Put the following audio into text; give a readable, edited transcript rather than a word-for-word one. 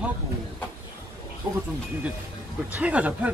하고 뭔가 좀 이게 그 차이가 잡혀야.